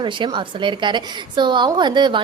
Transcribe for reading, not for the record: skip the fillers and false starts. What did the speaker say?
விஷயம் அவர் சொல்லியிருக்காரு. ஸோ அவங்க வந்து.